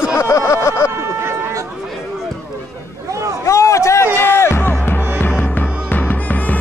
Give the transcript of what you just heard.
Jao, Thei!